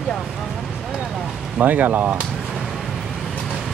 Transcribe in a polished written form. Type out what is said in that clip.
Giòn ngon lắm, mới ra lò. Mới ra lò.